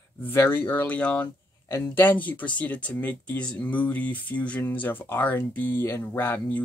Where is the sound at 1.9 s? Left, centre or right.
Left.